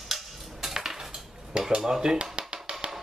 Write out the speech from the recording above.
כמו שאמרתי.